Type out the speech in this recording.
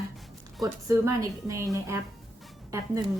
กดซื้อมาในแอป แอปหนึ่ง